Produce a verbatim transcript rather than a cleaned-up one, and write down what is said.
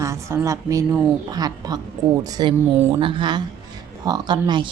สำหรับเมนูผัดผักกูดใส่หมูนะคะ เพาะกันใหม่